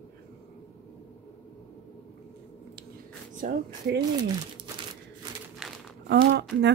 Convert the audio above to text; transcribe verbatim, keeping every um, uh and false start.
So pretty. Oh, no.